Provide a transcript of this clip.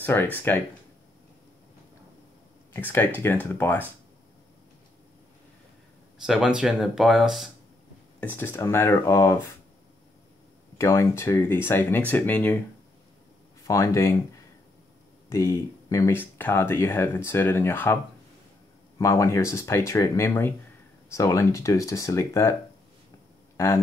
Sorry, escape. Escape to get into the BIOS. So once you're in the BIOS, it's just a matter of going to the save and exit menu, finding the memory card that you have inserted in your hub. My one here is this Patriot memory, so all I need to do is just select that, and